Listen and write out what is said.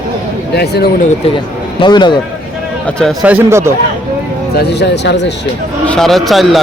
যাইছে নবীনগর থেকে। নবীনগর। আচ্ছা, চাইছেন কত? চাইছি 450। 4.5 লাখ।